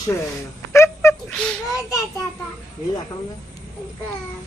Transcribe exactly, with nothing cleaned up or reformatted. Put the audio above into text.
ఏది అక్కడ ఉందా?